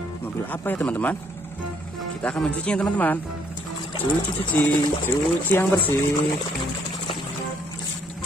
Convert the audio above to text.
Mobil apa ya teman-teman? Kita akan mencucinya teman-teman. Cuci, cuci, cuci yang bersih.